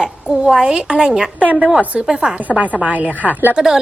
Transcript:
ก๊วยอะไรอย่างเงี้ยเต็มไปหมดซื้อไปฝากสบายๆเลยค่ะ แล้วก็เดิน